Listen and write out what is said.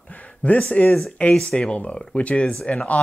This is astable mode, which is an